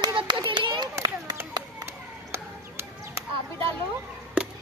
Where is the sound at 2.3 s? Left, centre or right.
Right.